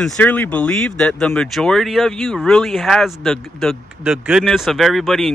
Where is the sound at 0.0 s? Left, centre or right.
Centre.